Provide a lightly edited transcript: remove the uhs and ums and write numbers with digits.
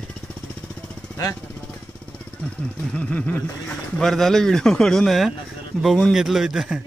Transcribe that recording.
बरं झालं व्हिडिओ कडून बघून घेतलं इथं.